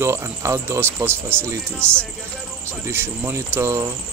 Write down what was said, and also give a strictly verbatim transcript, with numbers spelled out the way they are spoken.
And outdoor sports facilities. So they should monitor.